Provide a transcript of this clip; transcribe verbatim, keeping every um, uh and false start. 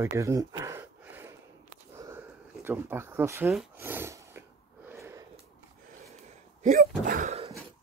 I didn't. Jump back across here. Yep.